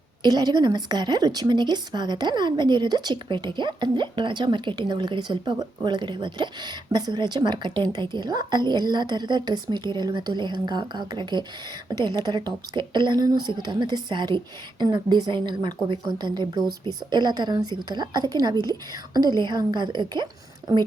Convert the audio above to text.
ಎಲ್ಲರಿಗೂ ನಮಸ್ಕಾರ, ರುಚಿ ಮನೆಗೆ ಸ್ವಾಗತ. ನಾನು ಬಂದಿರೋದು ಚಿಕ್ಕಪೇಟೆಗೆ, ಅಂದರೆ ರಾಜ ಮಾರ್ಕೆಟಿಂದ ಒಳಗಡೆ ಸ್ವಲ್ಪ ಒಳಗಡೆ ಹೋದರೆ ಬಸವರಾಜ ಮಾರುಕಟ್ಟೆ ಅಂತ ಇದೆಯಲ್ವ, ಅಲ್ಲಿ ಎಲ್ಲ ಥರದ ಡ್ರೆಸ್ ಮೆಟೀರಿಯಲ್ ಮತ್ತು ಲೆಹಂಗಾ, ಘಾಗ್ರಾಗೆ ಮತ್ತು ಎಲ್ಲ ಥರ ಟಾಪ್ಸ್ಗೆ ಎಲ್ಲನೂ ಸಿಗುತ್ತೆ. ಮತ್ತು ಸ್ಯಾರಿ ಡಿಸೈನಲ್ಲಿ ಮಾಡ್ಕೋಬೇಕು ಅಂತಂದರೆ ಬ್ಲೌಸ್ ಪೀಸು ಎಲ್ಲ ಥರನೂ ಸಿಗುತ್ತಲ್ಲ. ಅದಕ್ಕೆ ನಾವಿಲ್ಲಿ ಒಂದು ಲೆಹಂಗಾಕ್ಕೆ.